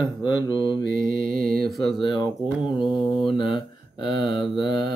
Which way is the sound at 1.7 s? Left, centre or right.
Centre.